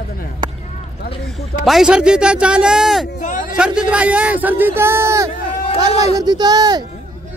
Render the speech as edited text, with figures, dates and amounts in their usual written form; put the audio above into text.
भाई सरजीत है, चाले सरजीत भाई है, सरजीत है, चल भाई सरजीत है।